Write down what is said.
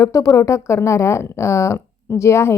रक्तपुरवठा करणाऱ्या जे आहे.